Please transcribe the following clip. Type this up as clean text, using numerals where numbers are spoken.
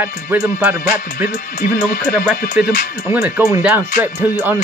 To the rhythm, about to rap the rhythm, even though we could have rapped the rhythm. I'm gonna going down straight till you.